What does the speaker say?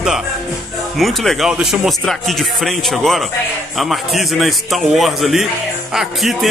Muito legal, deixa eu mostrar aqui de frente agora a marquise na Star Wars ali. Aqui tem